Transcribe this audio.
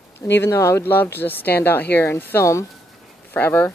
And even though I would love to just stand out here and film forever,